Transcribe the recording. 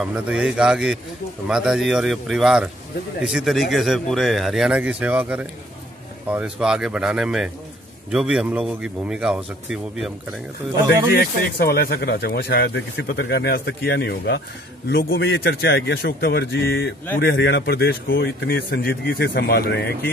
हमने तो यही कहा कि माता जी और ये परिवार इसी तरीके से पूरे हरियाणा की सेवा करे और इसको आगे बढ़ाने में जो भी हम लोगों की भूमिका हो सकती है वो भी हम करेंगे। तो अध्यक्ष जी, एक सवाल ऐसा करना चाहूंगा, शायद किसी पत्रकार ने आज तक किया नहीं होगा। लोगों में ये चर्चा है कि अशोक तंवर जी पूरे हरियाणा प्रदेश को इतनी संजीदगी से संभाल रहे हैं कि।